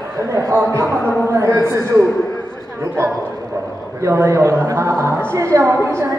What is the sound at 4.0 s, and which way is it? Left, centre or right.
A woman's voice, right.